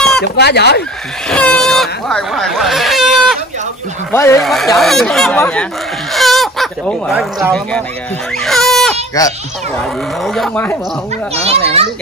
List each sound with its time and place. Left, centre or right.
0.2 s speech: left
1.3 s speech: centre
8.4 s baby cry: centre
9.8 s speech: centre
11.4 s a child's voice: centre